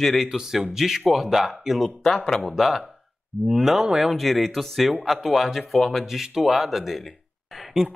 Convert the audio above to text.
Direito seu discordar e lutar para mudar, não é um direito seu atuar de forma destoada dele.